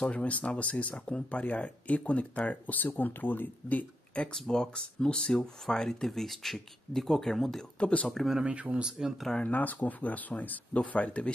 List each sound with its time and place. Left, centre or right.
0.0 s speech: left; by 7.6 s centre
7.8 s speech: left
8.4 s speech: right
9.4 s speech: left